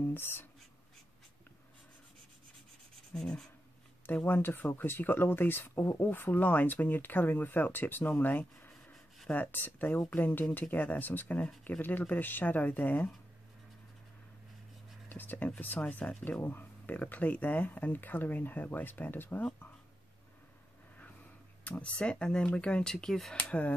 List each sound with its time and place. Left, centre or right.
0.0 s speech: left
3.2 s speech: centre
4.0 s speech: left
15.0 s speech: left
21.6 s speech: left; by 23.3 s centre
23.3 s speech: left